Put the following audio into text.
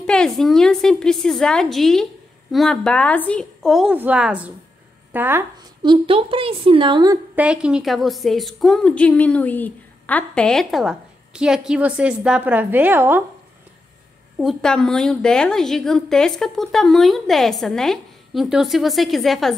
Pezinha sem precisar de uma base ou vaso, tá? Então, para ensinar uma técnica a vocês como diminuir a pétala, que aqui vocês dá para ver, ó, o tamanho dela gigantesca pro tamanho dessa, né? Então, se você quiser fazer